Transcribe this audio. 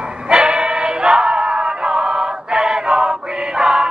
E la notte non guida.